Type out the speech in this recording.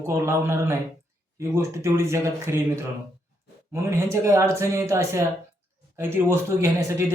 लावणार नाही. ही गोष्ट तेवढी जगात खरी आहे मित्रांनो. म्हणून ह्यांच्या काही अडचणी आहेत अशा काहीतरी वस्तू घेण्यासाठी.